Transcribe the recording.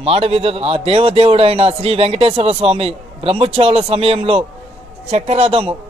మాడవీధి ఆ దేవదేవుడైన శ్రీ వెంకటేశ్వర స్వామి బ్రహ్మోత్సవాల సమయంలో చక్రరథము.